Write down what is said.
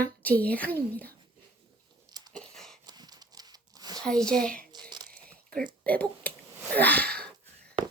제 예상입니다. 자, 이제 이걸 빼볼게.